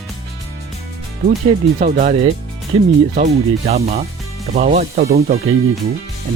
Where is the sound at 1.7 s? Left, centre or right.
Centre.